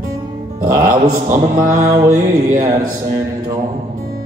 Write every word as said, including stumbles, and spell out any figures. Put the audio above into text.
I was thumbing my way out of San Antonio.